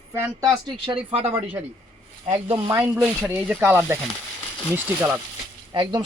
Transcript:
Fantastic sari, ফাটাফাটি শাড়ি, একদম mind blowing sari. এই যে কালার দেখেন, মিষ্টি কালার, একদম।